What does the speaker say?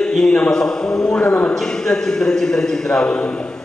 ಇನಿ ನಮ್ಮ ಸಂಪೂರ್ಣ ನಮ್ಮ ಚಿದ್ರ ಚಿದ್ರ ಚಿದ್ರ ಚಿದ್ರ ಆವೊಂದುಲ್ಲ.